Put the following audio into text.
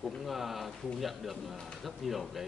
Cũng thu nhận được rất nhiều cái.